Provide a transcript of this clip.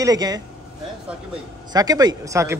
लेके आए साकिब भाई। साकिब भाई, साकिब।